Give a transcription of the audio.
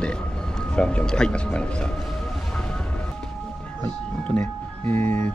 で。ブラウンジョンで、はい。かしこまりました。はい、あとね、